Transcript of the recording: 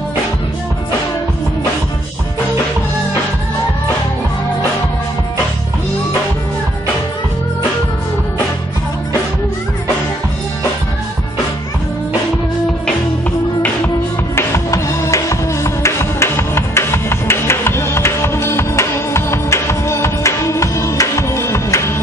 (no speech)